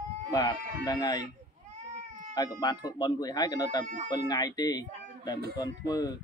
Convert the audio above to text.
បាទហ្នឹងហើយ ហើយក៏បានធ្វើបុណ្យរួចហើយ ក៏នៅតែ7ថ្ងៃទេដែលមិនទាន់ធ្វើ។